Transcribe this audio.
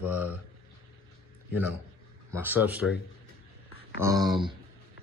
You know, my substrate.